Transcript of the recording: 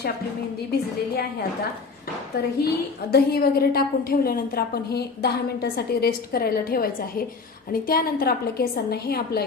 आपली मेहंदी भिजलेली आहे आता. तर ही दही वगैरे टाकून ठेवल्यानंतर आपण हे 10 मिनिटासाठी रेस्ट करायला ठेवायचं आहे आणि त्यानंतर आपल्या केसांना हे अप्लाय.